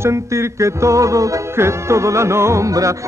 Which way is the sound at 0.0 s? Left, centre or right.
Right.